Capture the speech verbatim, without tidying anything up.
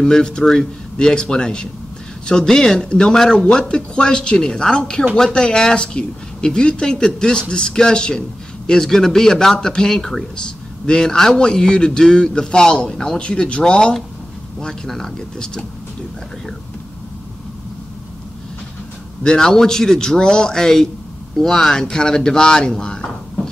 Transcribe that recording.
Move through the explanation. So then, no matter what the question is, I don't care what they ask you, if you think that this discussion is gonna be about the pancreas, then I want you to do the following. I want you to draw, why can I not get this to do better here? Then I want you to draw a line, kind of a dividing line.